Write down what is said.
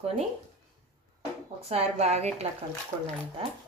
కొని ఒకసారి బాగా ఇట్లా కలుపుకోండి అంతా.